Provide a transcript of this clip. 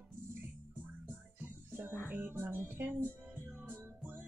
3, 4, 5, 6, 7, 8, 9, 10.